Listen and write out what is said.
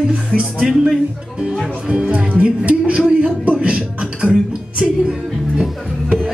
И стены. Не вижу я больше открытий.